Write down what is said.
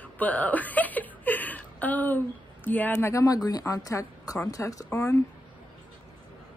But yeah, and I got my green contacts on.